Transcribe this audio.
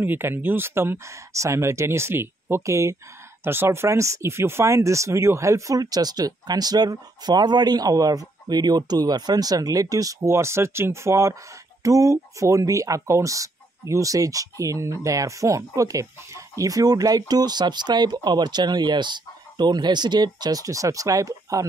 You can use them simultaneously. Okay, that's all friends. If you find this video helpful, just consider forwarding our video to your friends and relatives who are searching for two PhonePe accounts usage in their phone. Okay, if you would like to subscribe our channel, yes, don't hesitate, just to subscribe.